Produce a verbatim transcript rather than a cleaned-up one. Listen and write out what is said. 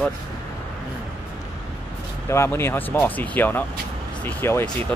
รถ อืม แต่ว่ามื้อนี้เขาสิมาออกสีเขียวเนาะสีเขียวไอ้สีตัว